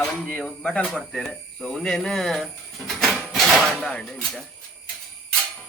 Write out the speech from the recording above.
ಒಂಜಿ ಬಟಲ್ ಕೊಡ್ತೇವೆ. ಸೊ ಒಂದೇನು ಇಂಚ.